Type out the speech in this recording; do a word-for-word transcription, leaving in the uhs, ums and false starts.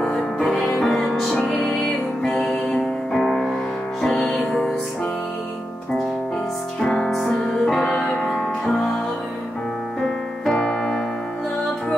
Would bear and cheer me, he whose name is Counselor and Power. The